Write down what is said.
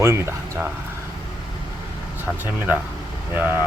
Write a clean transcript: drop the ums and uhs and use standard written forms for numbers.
보입니다. 자, 산채입니다. 야.